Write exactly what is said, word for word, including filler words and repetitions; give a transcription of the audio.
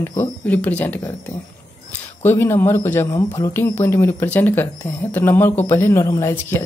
को रिप्रेजेंट करते हैं। कोई भी नंबर को जब हम फ्लोटिंग पॉइंट में रिप्रेजेंट करते हैं तो नंबर को पहले नॉर्मलाइज किया।